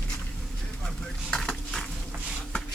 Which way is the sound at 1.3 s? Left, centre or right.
Centre.